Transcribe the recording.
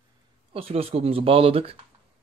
Osiloskopumuzu bağladık.